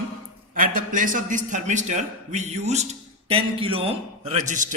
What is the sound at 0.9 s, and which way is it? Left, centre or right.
A man's voice, right.